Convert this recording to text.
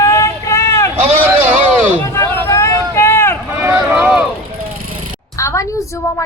અમર રહો. આવા ન્યૂઝ જોવા માટે.